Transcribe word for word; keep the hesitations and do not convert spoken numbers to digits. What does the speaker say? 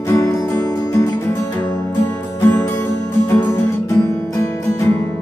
(no speech)